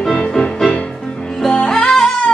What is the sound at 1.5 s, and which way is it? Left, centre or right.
Music, centre.